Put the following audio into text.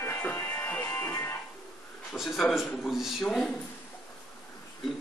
Dans cette fameuse proposition, il